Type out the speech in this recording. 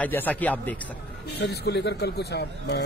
जैसा कि आप देख सकते हैं। सर, इसको लेकर कल कुछ आप